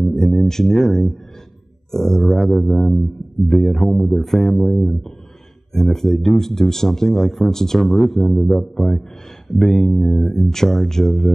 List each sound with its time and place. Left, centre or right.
0.0 s a man's voice: centre